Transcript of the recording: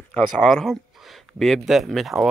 أسعارهم بيبدأ من حوالي.